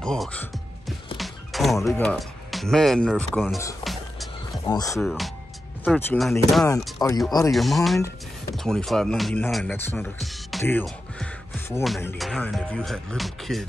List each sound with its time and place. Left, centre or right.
0.0 s music: centre
4.6 s speech: centre